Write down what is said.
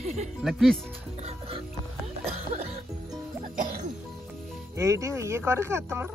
Leg piece. ଏଇଠି ଇଏ କରିକା ତମର।